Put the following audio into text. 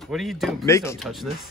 What are you doing? Please don't touch this.